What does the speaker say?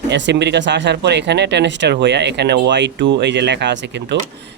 এসএমবির কাছে আসার পর এখানে ট্রানজিস্টার হইয়া এখানে Y2 এই যে লেখা আছে কিন্তু।